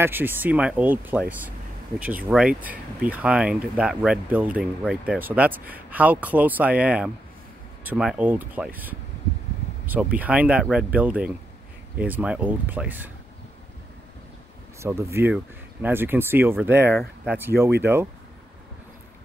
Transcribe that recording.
Actually see my old place, which is right behind that red building right there. So that's how close I am to my old place. So behind that red building is my old place. So the view, and as you can see over there, that's Yeouido.